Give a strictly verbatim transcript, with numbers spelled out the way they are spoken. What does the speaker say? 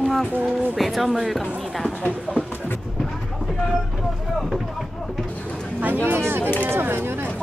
하고 매점을 갑니다. 아니요, 시그니처 메뉴를.